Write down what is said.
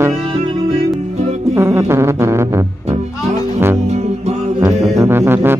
Ya no vengo aquí, a tu madre.